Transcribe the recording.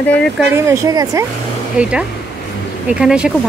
আমাদের করিম এসে গেছে, এইটা এখানে এসে খুব।